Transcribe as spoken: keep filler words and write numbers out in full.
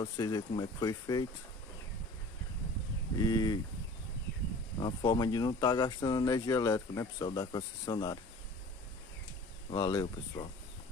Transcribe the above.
Vocês verem como é que foi feito. E uma forma de não estar gastando energia elétrica, né, pessoal, da concessionária. Valeu, pessoal.